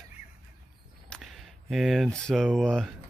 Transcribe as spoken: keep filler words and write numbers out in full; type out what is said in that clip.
And so uh,